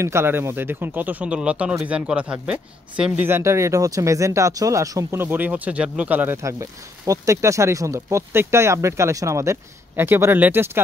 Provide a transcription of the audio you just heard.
কালারের মধ্যে দেখুন কত সুন্দর লতানো ডিজাইন করা থাকবে। সেম ডিজাইনটার এটা হচ্ছে মেজেন্টা আঁচল, আর সম্পূর্ণ বডি হচ্ছে জেড ব্লু কালারে থাকবে। প্রত্যেকটা শাড়ি সুন্দর, প্রত্যেকটাই আপডেট কালেকশন আমাদের, একেবারে লেটেস্ট।